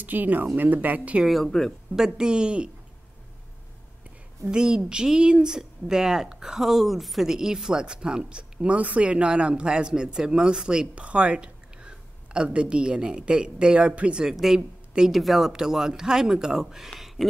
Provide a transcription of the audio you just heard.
Genome in the bacterial group. But the genes that code for the efflux pumps mostly are not on plasmids. They're mostly part of the DNA. They are preserved. They developed a long time ago. And